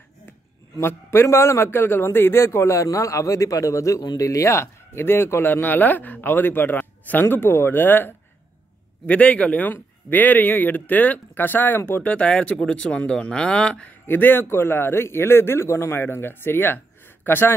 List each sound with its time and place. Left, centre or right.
0.7 s a man's voice: left
5.5 s a man's voice: left
9.0 s a man's voice: left
14.0 s a man's voice: left